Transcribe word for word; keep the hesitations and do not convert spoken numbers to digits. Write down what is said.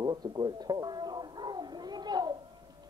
That's a great top.